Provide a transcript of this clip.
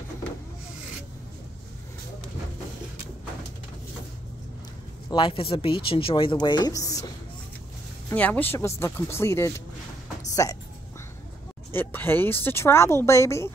Life is a beach, enjoy the waves. Yeah, I wish it was the completed set. It pays to travel, baby.